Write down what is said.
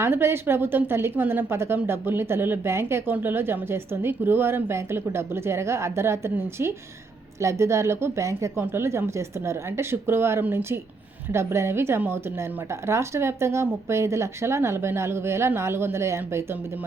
ఆంధ్రప్రదేశ్ ప్రభుత్వం తల్లికి వందనం పథకం డబ్బుల్ని తల్లుల బ్యాంక్ అకౌంట్లలో జమ చేస్తుంది. గురువారం బ్యాంకులకు డబ్బులు చేరగా అర్ధరాత్రి నుంచి లబ్ధిదారులకు బ్యాంక్ అకౌంట్లలో జమ చేస్తున్నారు. అంటే శుక్రవారం నుంచి డబ్బులు అనేవి జమ అవుతున్నాయి అన్నమాట. రాష్ట్ర వ్యాప్తంగా 35,44,489.